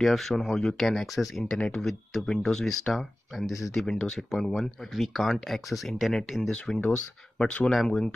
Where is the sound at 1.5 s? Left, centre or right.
Left.